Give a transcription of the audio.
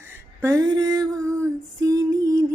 పరవాసిని.